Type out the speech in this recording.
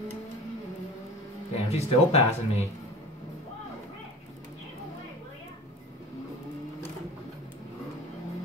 Damn, she's still passing me.